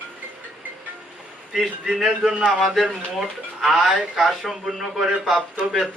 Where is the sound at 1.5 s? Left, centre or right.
Centre.